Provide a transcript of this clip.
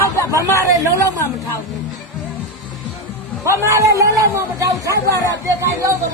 ဗမာတွေလုံးလုံးမှမထောက်ဘူး။ဗမာတွေလုံးလုံးမှမထောက်ထောက်ပါတော့ပြေခိုင်လို့။